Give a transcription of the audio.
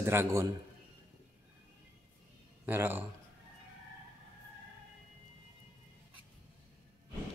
Dragon. Nara oh.